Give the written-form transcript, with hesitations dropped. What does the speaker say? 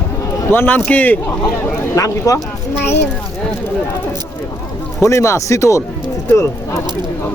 তোমার নাম কি? নাম কি কো? ফলি মাছ, শীতল। শীতল।